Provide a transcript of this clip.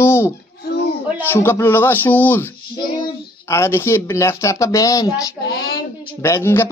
शू का प्लूरल होगा शूज। आगे देखिए नेक्स्ट है आपका बेंच। बेंच का।